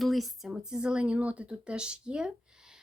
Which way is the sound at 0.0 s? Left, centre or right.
Centre.